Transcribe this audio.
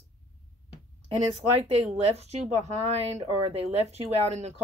And it's like they left you behind or they left you out in the cold.